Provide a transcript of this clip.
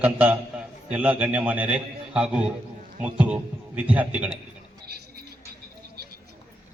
ಅಂತ ಎಲ್ಲ ಗಣ್ಯಮಾನ್ಯರೇ ಹಾಗೂ ಮುದ್ದು ವಿದ್ಯಾರ್ಥಿಗಳೇ.